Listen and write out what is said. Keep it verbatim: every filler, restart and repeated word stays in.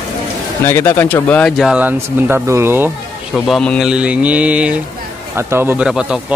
Nah, kita akan coba jalan sebentar dulu, coba mengelilingi atau beberapa toko.